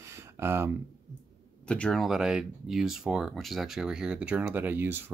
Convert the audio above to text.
The journal that I use for, which is actually over here, the journal that I use for